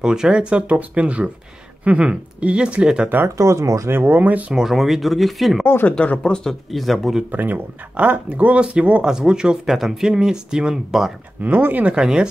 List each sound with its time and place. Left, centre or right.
0.0 s speech: centre
3.3 s speech: right
3.9 s speech: right
4.6 s speech: centre
5.9 s speech: left
6.1 s speech: centre
6.7 s speech: centre
7.2 s speech: right
9.0 s speech: centre
9.7 s speech: centre
11.4 s speech: right
11.8 s speech: centre